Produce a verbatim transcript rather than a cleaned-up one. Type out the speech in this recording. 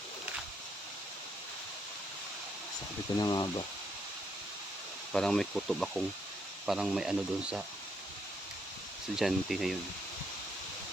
Sabi ko na nga ba, parang may kutob akong, parang may ano doon sa estudyante na yun.